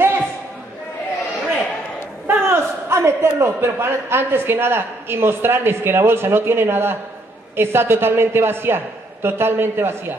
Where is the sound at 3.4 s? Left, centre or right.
Right.